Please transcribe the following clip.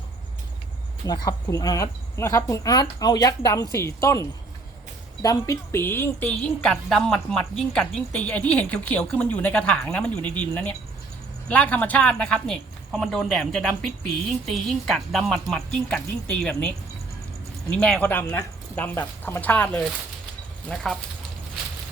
นะครับ คุณอาร์ตนะครับ คุณอาร์ตเอายักษ์ดำสี่ต้น ดำปิดปียิ่งตียิ่งกัดดำหมัดหมัดยิ่งกัดยิ่งตีไอ้ที่เห็นเขียวๆคือมันอยู่ในกระถางนะมันอยู่ในดินนะเนี่ย รากธรรมชาตินะครับนี่พอมันโดนแดดมันจะดำปิดปียิ่งตียิ่งกัดดำหมัดหมัดยิ่งกัดยิ่งตีแบบนี้ อันนี้แม่เขาดำนะดำแบบธรรมชาติเลย นะครับ